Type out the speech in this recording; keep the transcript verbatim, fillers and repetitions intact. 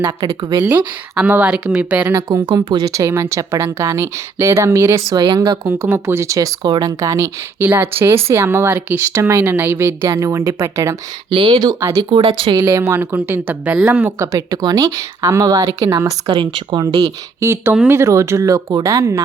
అక్కడికి వెళ్ళి అమ్మవారికి మీ పేరున కుంకుమ పూజ చేయమని చెప్పడం కానీ, లేదా మీరే స్వయంగా కుంకుమ పూజ చేసుకోవడం కానీ, ఇలా చేసి అమ్మవారికి ఇష్టమైన నైవేద్యాన్ని వండి పెట్టడం. లేదు అది కూడా చేయలేము అనుకుంటే ఇంత బెల్లం ముక్క పెట్టుకొని అమ్మవారికి నమస్కరించుకోండి. ఈ తొమ్మిది రోజుల్లో కూడా.